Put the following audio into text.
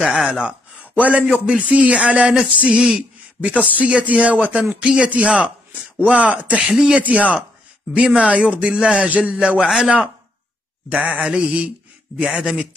وتعالى، ولم يقبل فيه على نفسه بتصفيتها وتنقيتها وتحليتها بما يرضي الله جل وعلا، دعا عليه بعدم.